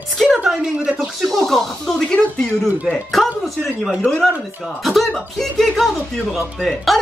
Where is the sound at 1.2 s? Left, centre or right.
Centre.